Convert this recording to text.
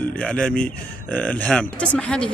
الإعلامي الهام. تسمح هذه.